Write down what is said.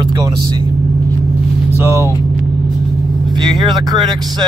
Going to see. So if you hear the critics say,